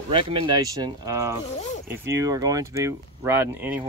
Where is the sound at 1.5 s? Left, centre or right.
Centre.